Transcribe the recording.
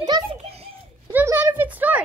It doesn't matter if it starts.